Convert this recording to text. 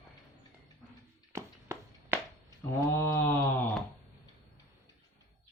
อ๋อ